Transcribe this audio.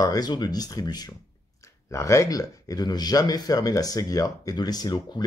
Un réseau de distribution. La règle est de ne jamais fermer la seggia et de laisser l'eau couler.